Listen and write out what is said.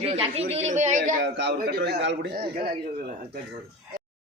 சட்டி தூரி போய் வாங்கிட்டா. அவர் கட்டுற வரைக்கும் கால் பிடி.